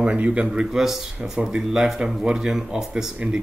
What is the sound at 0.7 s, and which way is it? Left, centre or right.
Speech, centre.